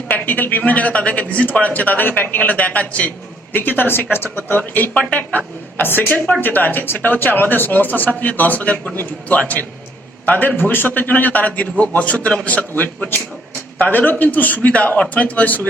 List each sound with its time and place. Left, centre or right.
0.1 s a man's voice: left